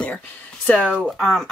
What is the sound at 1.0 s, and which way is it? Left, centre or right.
Speech, centre.